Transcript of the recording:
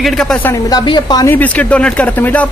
Ticket का पैसा नहीं मिला। अभी ये पानी बिस्किट डोनेट करते मिला।